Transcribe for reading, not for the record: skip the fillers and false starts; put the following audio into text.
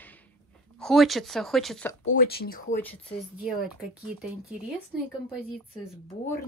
Хочется, хочется, очень хочется сделать какие-то интересные композиции, сборные.